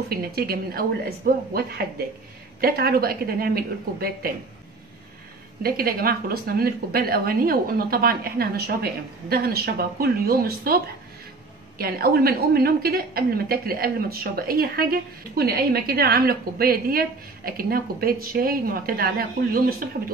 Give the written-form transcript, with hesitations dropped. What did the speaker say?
النتيجة من أول أسبوع واتحداك. ده تعالوا بقى كده نعمل الكوباية التانية. ده كده يا جماعة خلصنا من الكوباية الأولانية، وقلنا طبعا إحنا هنشربها إمتى. ده هنشربها كل يوم الصبح، يعني أول ما نقوم من النوم كده، قبل ما تاكلي قبل ما تشربي اي حاجة، تكوني قايمة كده عامله الكوباية ديت أكنها كوباية شاي معتادة عليها كل يوم الصبح.